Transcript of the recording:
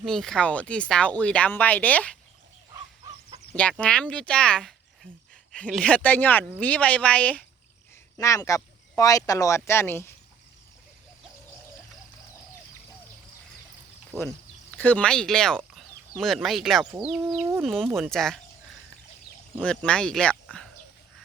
นี่เขาที่สาวอุ้ยดำไว้เด้ อยากงามอยู่จ้า เหลือแต่ยอดหวีไวๆ น้ำกับปล่อยตลอดจ้านี่ พุ่นคือมาอีกแล้ว มืดมาอีกแล้วพูนมุมผุนจ้า มืดมาอีกแล้ว